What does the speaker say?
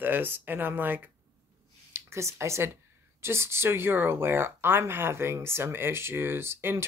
This, and I'm like, because I said, just so you're aware, I'm having some issues.